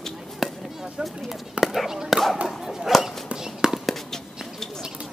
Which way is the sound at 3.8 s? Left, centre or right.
Centre.